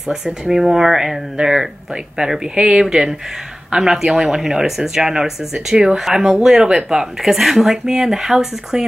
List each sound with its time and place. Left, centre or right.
0.1 s speech: centre
2.5 s speech: right
2.8 s speech: centre
7.4 s speech: centre